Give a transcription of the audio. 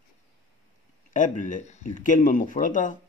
قبل الكلمة المفردة.